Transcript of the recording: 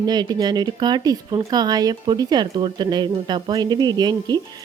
മുന്നായിട്ട് ഞാനൊരു 1/4 ടീസ്പൂൺ കായപ്പൊടി ചേർത്ത് കൊടുത്തിട്ടുണ്ടായിരുന്നു കേട്ടോ. അപ്പോൾ അതിന്റെ വീഡിയോ എനിക്ക്